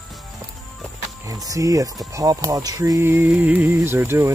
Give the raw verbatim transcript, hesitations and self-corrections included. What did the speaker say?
And see if the pawpaw trees are doing.